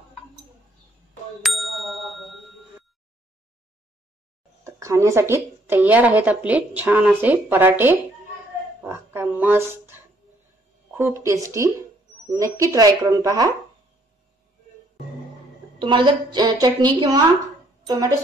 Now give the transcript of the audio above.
खाण्यासाठी तयार आहेत आपले छान असे पराठे. वाह, काय मस्त, खूप टेस्टी. नक्की ट्राय करून पहा. तुम्हाला जर चटणी किंवा टोमॅटो.